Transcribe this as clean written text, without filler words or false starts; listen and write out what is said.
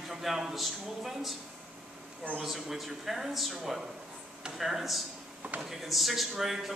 Come down with a school event? Or was it with your parents or what? Your parents? Okay, in sixth grade, come